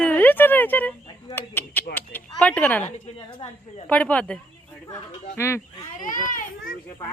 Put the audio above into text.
సరే సరే, పట్టుకున్నాను, పడిపోద్ది.